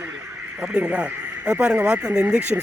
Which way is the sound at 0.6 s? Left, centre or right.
Centre.